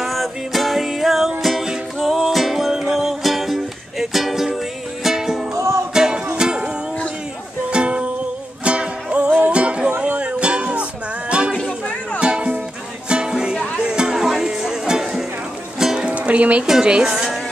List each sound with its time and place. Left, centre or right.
0.0 s music: centre
5.5 s music: right
5.9 s music: centre
7.7 s music: right
16.1 s music: right
16.8 s speech: centre